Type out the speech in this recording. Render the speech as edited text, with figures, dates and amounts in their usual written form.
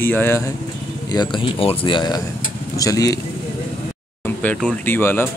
ही आया है या कहीं और से आया है। तो चलिए हम पेट्रोल टी वाला।